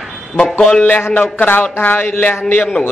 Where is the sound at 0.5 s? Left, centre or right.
Left.